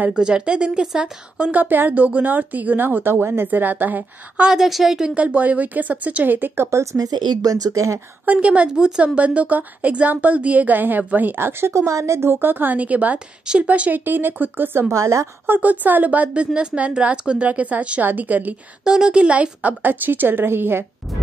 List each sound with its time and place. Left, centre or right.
0.2 s speech: centre
1.4 s speech: right
4.4 s speech: centre
5.1 s speech: right
8.3 s a woman's voice: right
8.6 s speech: centre
9.0 s a woman's voice: right
15.0 s a woman's voice: right
15.4 s a woman's voice: right
18.9 s speech: centre; by 20.8 s right